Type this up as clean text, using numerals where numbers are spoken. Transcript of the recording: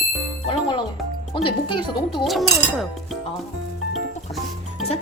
말랑말랑해. 근데 못 끼겠어. 너무 뜨거워. 찬물로 해봐요. 아, 똑똑하네.